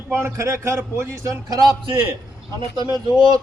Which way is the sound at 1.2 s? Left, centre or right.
Right.